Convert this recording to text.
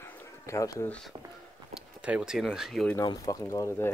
Couches, table tennis, you already know I'm fucking got it there.